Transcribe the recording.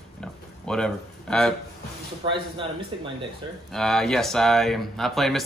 You know, whatever. I'm surprised it's not a Mystic Mine deck, sir. Yes, I am not playing Mystic.